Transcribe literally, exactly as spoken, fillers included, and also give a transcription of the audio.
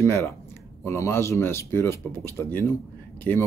Καλημέρα. Ονομάζομαι Σπύρος Παπακωνσταντίνου και είμαι